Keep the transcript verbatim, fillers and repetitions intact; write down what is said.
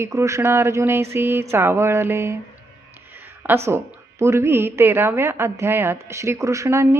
कृष्ण अर्जुनेसी चावळले. असो, पूर्वी तेराव्या अध्यायात श्रीकृष्णांनी.